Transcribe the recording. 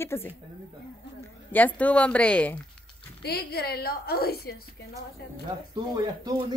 Quítese. Ya estuvo, hombre. Tigre, lo... Ay, si es que no va a ser. Ya estuvo, ya estuvo.